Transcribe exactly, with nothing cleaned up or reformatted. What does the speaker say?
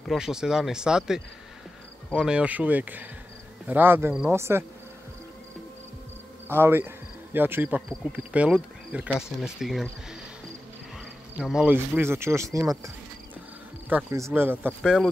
Prošlo sedamnaest sati, one još uvijek rade, unose, ali ja ću ipak pokupit pelud jer kasnije ne stignem. Ja malo izbliza ću još snimat kako izgleda ta pelud.